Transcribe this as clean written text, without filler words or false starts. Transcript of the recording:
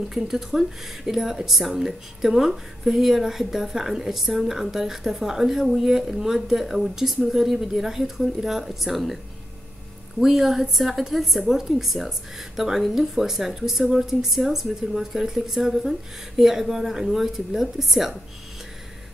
ممكن تدخل إلى اجسامنا، تمام؟ فهي راح تدافع عن اجسامنا عن طريق تفاعلها ويا المادة أو الجسم الغريب اللي راح يدخل إلى اجسامنا. وياها تساعدها ال supporting cells. طبعا ال lymphocyte وال supporting cells مثل ما ذكرت لك سابقا هي عبارة عن white blood cell.